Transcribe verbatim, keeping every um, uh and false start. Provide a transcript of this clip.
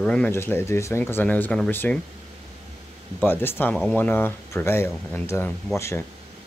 Room and just let it do its thing because I know it's gonna resume. But this time I wanna prevail and um, watch it.